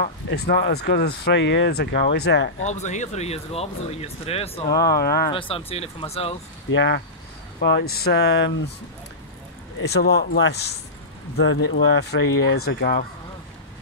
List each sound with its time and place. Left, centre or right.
0.0 s speech: left
2.6 s speech: left
4.8 s speech: left
5.3 s speech: centre
6.7 s speech: left
9.8 s speech: left